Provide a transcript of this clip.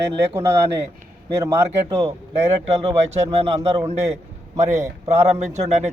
నేను లేకున్నా కానీ మీరు మార్కెట్ డైరెక్టర్లు, వైస్ చైర్మన్ అందరూ ఉండి మరి ప్రారంభించండి అని.